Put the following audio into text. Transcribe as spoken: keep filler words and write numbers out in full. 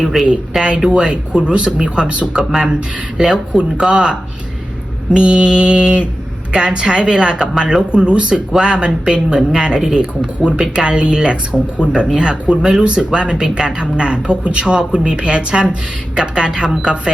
เรกได้ด้วย คุณรู้สึกมีความสุขกับมัน แล้วคุณก็ มีการใช้เวลากับมัน แล้วคุณรู้สึกว่ามันเป็นเหมือนงานอดิเรกของคุณ เป็นการ relax ของคุณแบบนี้ค่ะ คุณไม่รู้สึกว่ามันเป็นการทำงาน เพราะคุณชอบ คุณมี passion กับการทำกาแฟ